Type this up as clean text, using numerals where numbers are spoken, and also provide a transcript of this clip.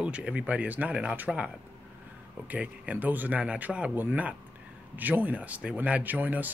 Told you, everybody is not in our tribe. Okay, and those who are not in our tribe will not join us. They will not join us.